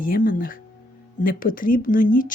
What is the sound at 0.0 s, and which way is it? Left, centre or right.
Speech, left.